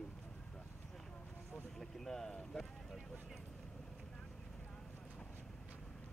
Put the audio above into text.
ఇట్లా కింద.